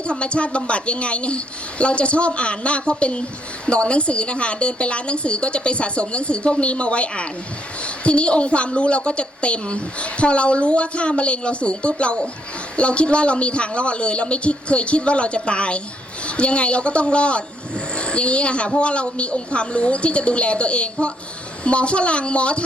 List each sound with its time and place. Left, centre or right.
0.1 s a woman's voice: left